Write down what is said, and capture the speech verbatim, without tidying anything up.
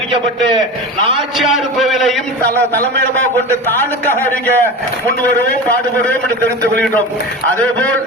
பிரிக்கப்பட்டு நாச்சியார் கோவிலையும் தல தலைமையிடமாக கொண்டு தாலுக்காக அறிவிக்க முன் வருவோம், பாடுபடுவோம் என்று தெரிவித்துக் கொள்கின்றோம். அதேபோல்.